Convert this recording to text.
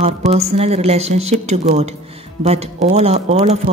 Our personal relationship to God, but all of